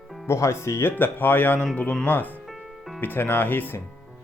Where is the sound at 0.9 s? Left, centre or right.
Left.